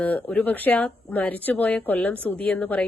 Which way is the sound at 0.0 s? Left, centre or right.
Left.